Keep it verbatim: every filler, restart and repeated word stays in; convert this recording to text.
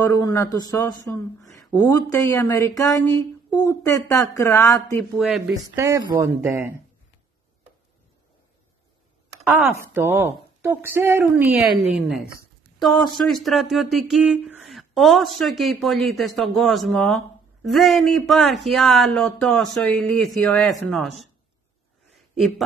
Μπορούν να τους σώσουν ούτε οι Αμερικάνοι ούτε τα κράτη που εμπιστεύονται. Αυτό το ξέρουν οι Έλληνες, τόσο οι στρατιωτικοί όσο και οι πολίτες στον κόσμο. Δεν υπάρχει άλλο τόσο ηλίθιο έθνος.